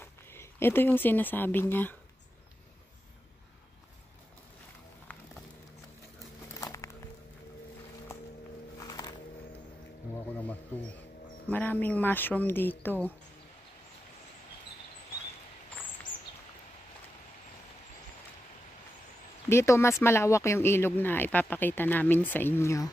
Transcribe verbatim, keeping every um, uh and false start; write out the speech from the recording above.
Ito yung sinasabi niya. Kinuha ko ng mushroom. Maraming mushroom dito. Dito mas malawak yung ilog na ipapakita namin sa inyo.